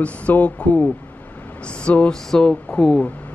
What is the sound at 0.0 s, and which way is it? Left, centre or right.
Speech, left.